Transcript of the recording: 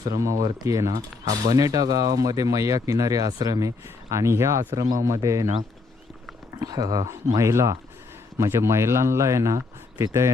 आश्रमावरती आहे ना, हा बनेटा गावामध्ये मैया किनारी आश्रम आहे आणि ह्या आश्रमामध्ये आहे ना महिला म्हणजे महिलांना आहे ना तिथे.